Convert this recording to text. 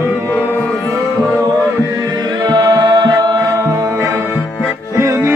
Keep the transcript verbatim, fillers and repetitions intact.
შენი.